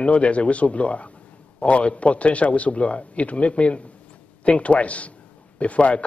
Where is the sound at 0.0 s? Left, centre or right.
Left.